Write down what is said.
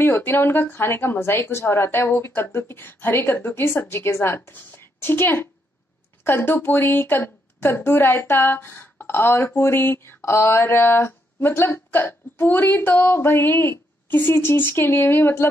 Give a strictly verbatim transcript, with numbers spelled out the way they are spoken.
होती है ना, उनका खाने का मजा ही कुछ और आता है, वो भी कद्दू की, हरे कद्दू की सब्जी के साथ। ठीक है, कद्दू पूरी, कद, कद्दू रायता और पूरी, और मतलब पूरी तो भाई किसी चीज के लिए भी मतलब।